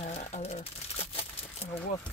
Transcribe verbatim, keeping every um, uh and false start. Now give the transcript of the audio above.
Uh, other, or wolf.